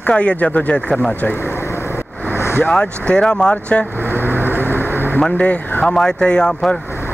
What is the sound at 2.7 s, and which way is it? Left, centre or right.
Speech, left.